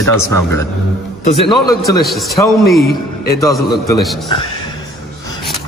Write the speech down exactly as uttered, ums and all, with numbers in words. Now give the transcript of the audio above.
It does smell good. Does it not look delicious? Tell me it doesn't look delicious.